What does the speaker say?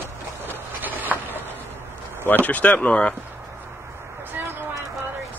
Watch your step, Nora. I don't know why I'm bothering.